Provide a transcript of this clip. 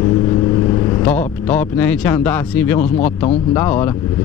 Top, top, né? A gente andar assim, ver uns motão da hora.